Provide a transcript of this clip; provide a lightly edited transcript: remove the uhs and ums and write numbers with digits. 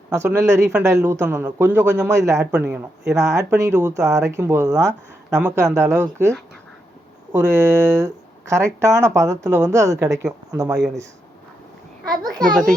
நான் சொன்னேன்ல refined oil ஊற்றணும்னு, கொஞ்சம் கொஞ்சமாக இதில் ஆட் பண்ணிக்கணும். ஏன்னா ஆட் பண்ணிக்கிட்டு அரைக்கும் போது தான் நமக்கு அந்த அளவுக்கு ஒரு கரெக்டான பதத்தில் வந்து அது கிடைக்கும் அந்த மயோனிஸ். இங்கே.